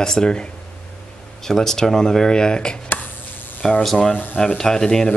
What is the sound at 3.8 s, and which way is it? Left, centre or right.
Speech, centre.